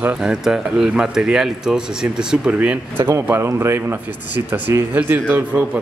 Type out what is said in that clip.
La neta, el material y todo se siente súper bien. Está como para un rave, una fiestecita así. Él tiene todo el flow para